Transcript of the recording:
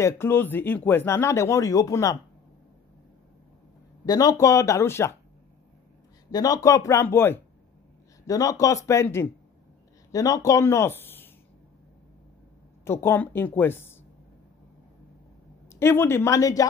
They close the inquest. Now they want to reopen them. They not call Darusha. They not call Prime Boy. They not call Spending. They not call Nurse to come inquest. Even the manager.